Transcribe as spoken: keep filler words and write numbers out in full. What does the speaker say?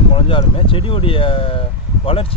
முளைஞ்சாலுமே செடியுடைய வளர்ச்சி.